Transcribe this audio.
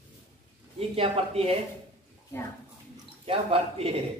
ये क्या पार्टी है? क्या? क्या पार्टी है?